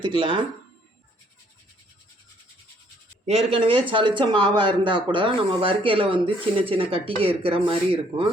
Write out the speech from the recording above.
எடுத்துக்கலாம். ஏற்கனவே சலிச்ச மாவாக இருந்தால் கூட நம்ம வறுக்கையில் வந்து சின்ன சின்ன கட்டிகை இருக்கிற மாதிரி இருக்கும்.